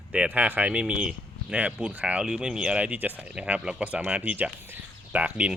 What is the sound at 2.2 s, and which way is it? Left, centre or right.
Speech, centre.